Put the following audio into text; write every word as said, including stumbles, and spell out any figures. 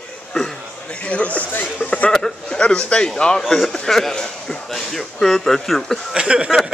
The head of state. Head of state, dog. Thank you. Thank you.